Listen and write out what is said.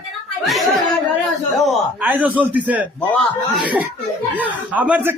আইজও চলতিছে। বাবা। আবার যে।